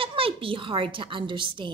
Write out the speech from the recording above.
That might be hard to understand.